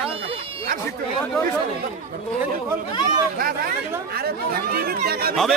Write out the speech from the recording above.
হবে।